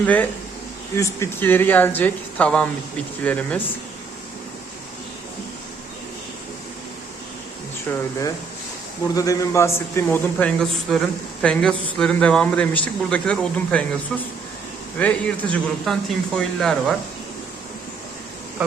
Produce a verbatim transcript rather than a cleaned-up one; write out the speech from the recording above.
Ve üst bitkileri gelecek. Tavan bitkilerimiz. Şöyle. Burada demin bahsettiğim odun pengasusların, pengasusların devamı demiştik. Buradakiler odun pengasus. Ve yırtıcı gruptan tinfoiller var.